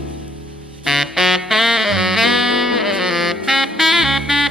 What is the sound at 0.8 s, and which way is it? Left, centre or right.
Saxophone, centre.